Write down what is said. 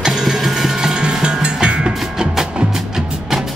(no speech)